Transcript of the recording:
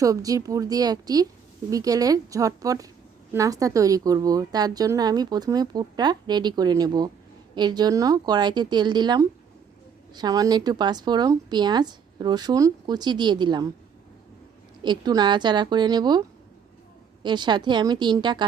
সবজির পুর দিয়ে একটি বিকেলের ঝটপট নাস্তা তৈরি করব। তার জন্য আমি প্রথমে পুরটা রেডি করে নেব। এর জন্য কড়াইতে তেল দিলাম, সামান্য একটু পাঁচফোড়ন, পেঁয়াজ, রসুন কুচি দিয়ে দিলাম। একটু নাড়াচাড়া করে নেব। এর সাথে আমি 3টা।